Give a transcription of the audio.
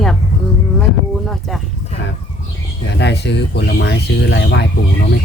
ยบไม่รู้เนาะจ้ะ ครับ เผื่อได้ซื้อผลไม้ซื้ออะไรไหว้ปู่เนาะแม่